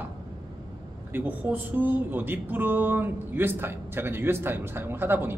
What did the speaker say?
그리고 호수, 요 nibbl은 US 타입. 제가 이제 US 타입을 사용을 하다 보니까.